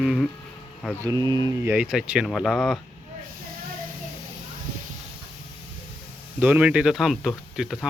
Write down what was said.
अजून यायचं आहे चेन मला. 2 मिनिट इथं थांबतो, तिथं थांब.